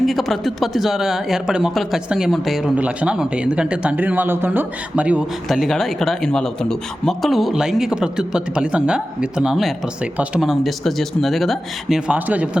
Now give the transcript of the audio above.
లైంగిక ప్రత్యుత్పత్తి ద్వారా ఏర్పడే మొక్కలకు ఖచ్చితంగా ఏముంటాయి? రెండు లక్షణాలు ఉంటాయి. ఎందుకంటే తండ్రి ఇన్వాల్వ్ అవుతుండు మరియు తల్లి కూడా ఇక్కడ ఇన్వాల్వ్ అవుతుండు. మొక్కలు లైంగిక ప్రత్యుత్పత్తి ఫలితంగా విత్తనాలను ఏర్పరుస్తాయి. ఫస్ట్ మనం డిస్కస్ చేసుకుంది అదే కదా, నేను ఫాస్ట్గా చెప్తున్నాను.